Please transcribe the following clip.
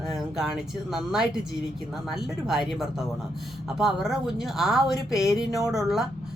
കാണിച്ച് നന്നായിട്ട് ജീവിക്കുന്ന നല്ലൊരു ഭാര്യയും ഭർത്താവുമാണ്. അപ്പോൾ അവരുടെ കുഞ്ഞ് ആ ഒരു പേരിനോടുള്ള